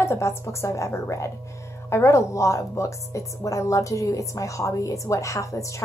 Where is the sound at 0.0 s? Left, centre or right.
Left.